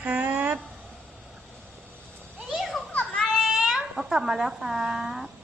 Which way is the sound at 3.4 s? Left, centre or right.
Centre.